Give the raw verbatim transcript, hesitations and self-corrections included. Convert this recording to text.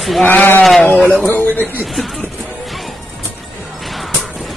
Ah. Oh, la wea buena que.